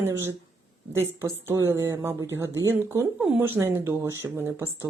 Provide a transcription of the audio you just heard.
Вони вже десь постояли, мабуть, годинку. Ну, можна і недовго, щоб вони постояли.